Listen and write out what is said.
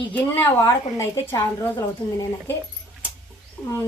ఈ గిన్నె వాడకుండా అయితే చాలా రోజులు అవుతుంది. నేనైతే.